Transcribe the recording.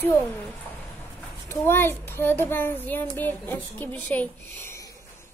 Onu. Tuval kağıda benzeyen bir eski bir şey.